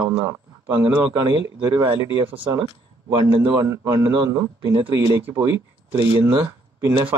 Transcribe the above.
അപ്പോൾ അങ്ങനെ നോക്കുകയാണെങ്കിൽ ഇതൊരു വാലിഡ് DFS ആണ്. വണ്ണിന്ന് വണ്ണിന്ന് വന്നു, പിന്നെ ത്രീയിലേക്ക് പോയി, ത്രീന്ന് പിന്നെ.